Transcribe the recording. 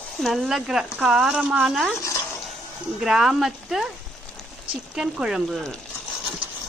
நல்ல காரமான கிராமத்து சிக்கன் குழம்பு.